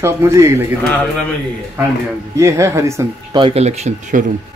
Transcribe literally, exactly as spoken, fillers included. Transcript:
Shop मुझे यही लगी। हाँ, आगरा में यही है। हाँ जी हाँ जी, ये है Harrison toy collection showroom.